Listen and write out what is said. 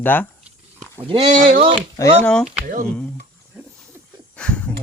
Da? Jini, oh. Ayan oh. Ayun.